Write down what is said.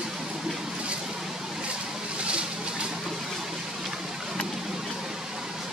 (no speech)